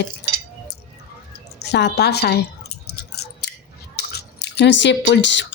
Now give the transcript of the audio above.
Sa Pasay. Yung seafoods.